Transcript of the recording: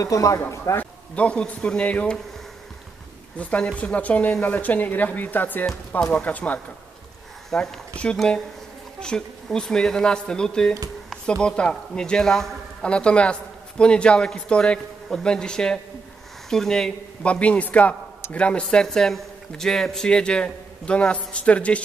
Pomagać, tak? Dochód z turnieju zostanie przeznaczony na leczenie i rehabilitację Pawła Kaczmarka. Tak? 7, 8, 11 luty, sobota, niedziela, a natomiast w poniedziałek i wtorek odbędzie się turniej Bambinis Cup Gramy z Sercem, gdzie przyjedzie do nas 40